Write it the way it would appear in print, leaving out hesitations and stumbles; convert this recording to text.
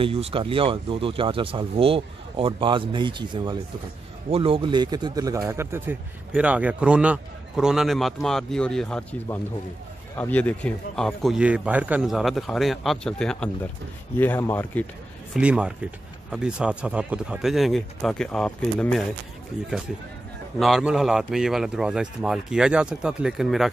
Use कर लिया हो 2-2, 4-4 साल वो, और बाज़ नई चीज़ें वाले तो वो लोग लेके तो इधर लगाया करते थे। फिर आ गया कोरोना, कोरोना ने मत मार दी और ये हर चीज़ बंद हो गई। अब ये देखें, आपको ये बाहर का नज़ारा दिखा रहे हैं। अब चलते हैं अंदर। ये है market, flea market. अभी साथ साथ आपको दिखाते जाएंगे ताकि आपके इल्म में आए कि ये कैसे नॉर्मल हालात में ये वाला दरवाज़ा इस्तेमाल किया जा सकता था, लेकिन मेरा।